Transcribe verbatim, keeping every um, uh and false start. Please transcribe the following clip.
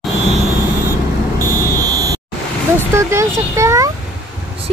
दोस्तों देख सकते हैं।